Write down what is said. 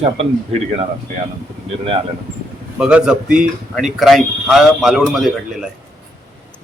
आपण भेट घेणार आहात यानंतर, निर्णय आल्यानंतर? बघा, जप्ती आणि क्राईम हा मालवणमध्ये घडलेला आहे.